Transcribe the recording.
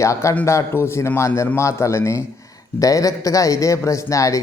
అఖండ 2 cinema నిర్మాతలని డైరెక్ట్గా ఇదే ప్రశ్న.